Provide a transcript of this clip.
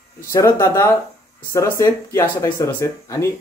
शरद दादा सरस आहेत की आशाताई सरस आहेत आणि?